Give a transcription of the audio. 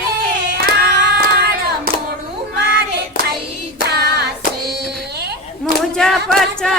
આળ, મોડું મારે થઈ જાશે. મુઝફર.